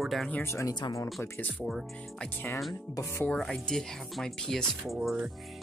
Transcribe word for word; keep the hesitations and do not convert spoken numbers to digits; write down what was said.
Down here, so anytime I wanna play P S four, I can. Before, I did have my P S four.